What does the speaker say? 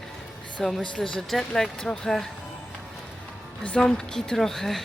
So myślę, że jetlag trochę, ząbki trochę.